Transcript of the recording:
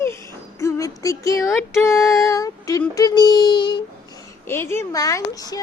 ঘুমের থেকে ওঠো টুনটুনি, এই যে মাংস।